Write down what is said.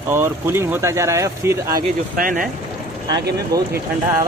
और कूलिंग होता जा रहा है। फिर आगे जो फैन है आगे में बहुत ही ठंडा हवा।